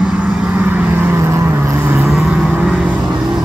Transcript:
(no speech)